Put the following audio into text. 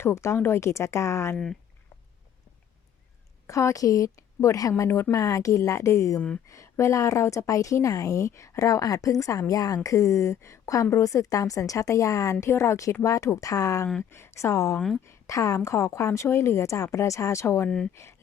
ถูกต้องโดยกิจการ ข้อคิด บุตรแห่งมนุษย์มากินและดื่ม เวลาเราจะไปที่ไหน เราอาจพึ่ง3อย่างคือ ความรู้สึกตามสัญชาตญาณที่เราคิดว่าถูกทาง 2. ถามขอความช่วยเหลือจากประชาชน